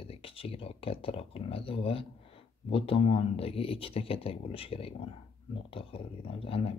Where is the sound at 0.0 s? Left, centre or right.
Left.